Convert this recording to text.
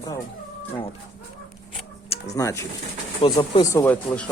Брав. От. Значить, позаписувати лише.